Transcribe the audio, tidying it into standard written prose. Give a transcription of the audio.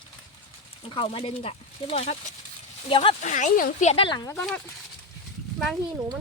มันเข้ามาดึงกะเรียบร้อยครับ เดี๋ยวครับหายอย่างเสียดด้านหลังแล้วก็ครับ บางทีหนูมัน